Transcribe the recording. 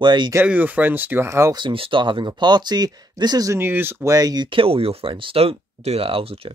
where you get your friends to your house and you start having a party. This is the news where you kill all your friends. Don't do that, that was a joke.